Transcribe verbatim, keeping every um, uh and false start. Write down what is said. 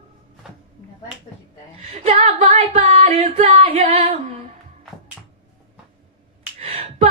Давай полетаем. Давай полетаем.